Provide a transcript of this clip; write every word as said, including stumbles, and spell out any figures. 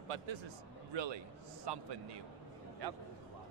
But this is really something new. Yep.